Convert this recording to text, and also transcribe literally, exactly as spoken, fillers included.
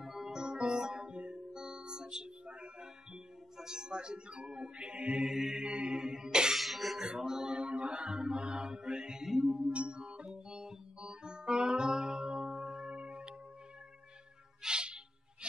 Such a fine line, such a fine cocaine all around my brain.